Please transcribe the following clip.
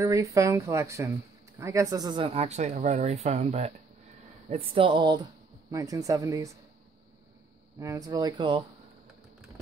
Rotary phone collection. I guess this isn't actually a rotary phone, but it's still old, 1970s. And it's really cool.